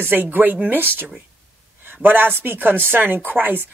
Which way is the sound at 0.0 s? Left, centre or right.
Right.